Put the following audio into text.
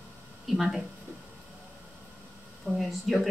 Y mate. Pues yo creo.